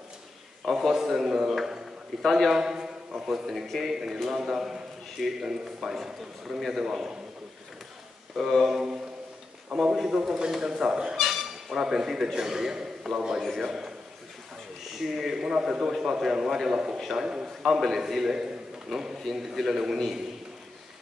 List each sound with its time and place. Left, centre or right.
0.7 s a man's voice: centre
2.5 s a man's voice: centre
3.4 s a man's voice: centre
3.8 s a man's voice: centre
8.5 s a man's voice: centre
11.1 s a sound: centre
11.7 s a man's voice: centre
17.2 s a man's voice: right
17.6 s a man's voice: centre